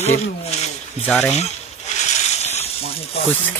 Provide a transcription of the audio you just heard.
फिर जा रहे हैं। कुछ।